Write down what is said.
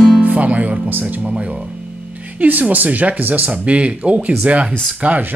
Fá maior com sétima maior. E se você já quiser saber ou quiser arriscar já